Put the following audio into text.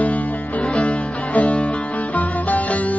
(no speech)